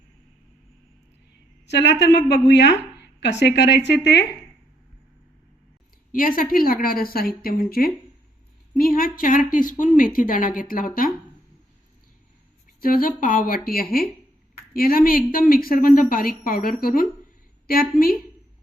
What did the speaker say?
चला तर मग बघूया कसे करायचे ते. यासाठी लागणारं साहित्य म्हणजे मी हा 4 टीस्पून मेथीदाणा घेतला होता, जवळजवळ पाव वाटी आहे. याला मी एकदम मिक्सरमधनं बारीक पावडर करून त्यात मी